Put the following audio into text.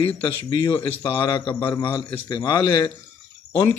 तशबीह व इस्तिआरा का बरमहल इस्तेमाल है। उनकी।